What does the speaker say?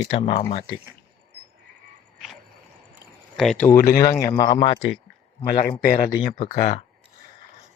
Kita, mga kamatik. Kahit uling lang yan, mga kamatik, malaking pera din yan pagka.